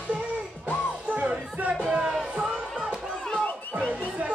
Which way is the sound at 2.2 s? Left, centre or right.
Right.